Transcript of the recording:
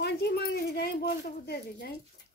कौन चीज मांगे छै? जाही बोल तो दे दे जाही।